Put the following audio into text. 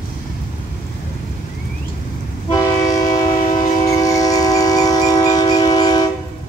(no speech)